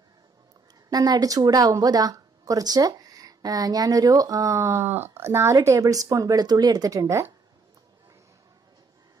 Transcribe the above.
നന്നായിട്ട് ചൂടാവുമ്പോൾ ദാ കുറച്ച് ഞാനൊരു 4 ടേബിൾ സ്പൂൺ വെളുത്തുള്ളി എടുത്തിട്ടുണ്ട്.